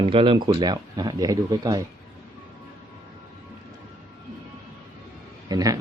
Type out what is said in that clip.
มันก็เริ่มขุ่นแล้วนะฮะเดี๋ยวให้ดูใกล้ๆ เห็นนะฮะ